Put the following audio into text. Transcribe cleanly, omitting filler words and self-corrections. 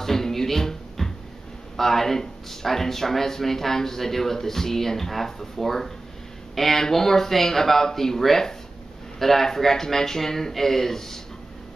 Doing the muting. I didn't strum it as many times as I did with the C and F before. And one more thing about the riff that I forgot to mention is